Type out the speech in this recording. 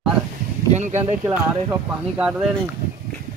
جیہنوں کہندے چلا رہے، سو پانی کڈھ رہے نیں۔